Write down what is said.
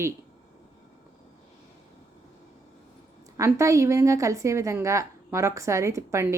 అంతా ఈ విధంగా కలిసే విధంగా మరొకసారి తిప్పండి.